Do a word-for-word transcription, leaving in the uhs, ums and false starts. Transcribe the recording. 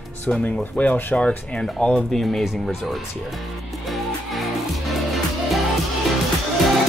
swimming with whale sharks, and all of the amazing resorts here.